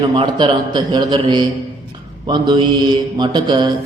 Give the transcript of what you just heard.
ಮಾಡ್ತಾರ ಅಂತ ಹೇಳಿದ್ರಿ. ಒಂದು ಈ ಮಠಕ್ಕೆ.